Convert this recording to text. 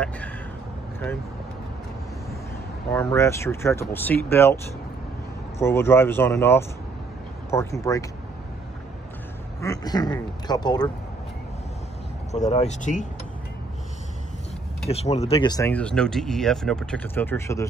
Okay. Armrest, retractable seat belt, four-wheel drive is on and off, parking brake, cup holder for that iced tea. Just one of the biggest things is no DEF and no protective filter, so there's